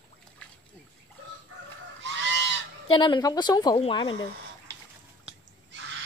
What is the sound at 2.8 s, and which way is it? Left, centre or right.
Speech, centre.